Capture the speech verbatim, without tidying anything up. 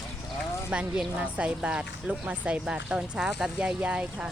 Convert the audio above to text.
บานเย็นมาใส่บาตรลุกมาใส่บาตรตอนเช้ากับยายๆค่ะ